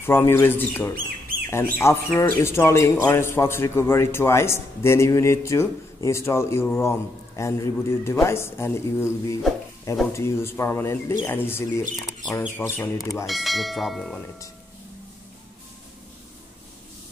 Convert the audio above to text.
From your SD card. And after installing OrangeFox Recovery twice, then you need to install your ROM and reboot your device, and you will be able to use permanently and easily OrangeFox on your device, no problem on it.